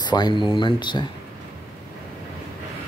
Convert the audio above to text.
Fine movement से।